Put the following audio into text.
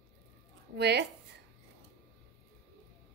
with.